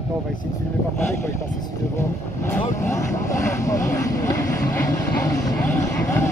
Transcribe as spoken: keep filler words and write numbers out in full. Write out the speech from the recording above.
On va essayer de filmer Papa quand il passe ici devant.